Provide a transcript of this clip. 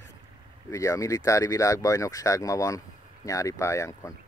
Ugye a militári világbajnokság ma van nyári pályánkon.